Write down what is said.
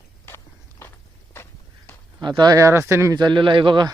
आता या रस्त्याने मी चाललेलो आहे बघा.